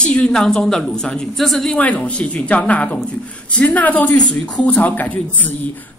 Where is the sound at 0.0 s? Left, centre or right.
Centre.